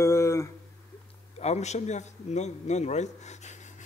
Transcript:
How much time do you have? No, none, right?